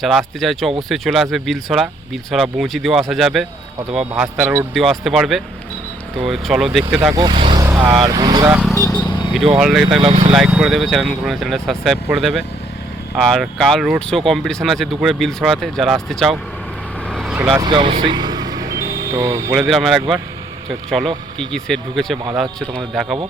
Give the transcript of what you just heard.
যারা আসতে চাইছো অবশ্যই চলে আসবে বিলসরা। বিলসরা বৌচি দিয়েও আসা যাবে, অথবা ভাস্তারা রোড দিয়েও আসতে পারবে। তো চলো দেখতে থাকো। আর বন্ধুরা, ভিডিও ভালো লেগে থাকলে অবশ্যই লাইক করে দেবে, চ্যানেল নতুন চ্যানেলটা সাবস্ক্রাইব করে দেবে। আর কাল road show competition আছে দুপুরে বিলসরাতে, যারা আসতে চাও চলে আসবে অবশ্যই। তো বলে দিলাম আর একবার। তো চলো কী কী সেট ঢুকেছে, বাঁধা হচ্ছে, তোমাদের দেখাবো।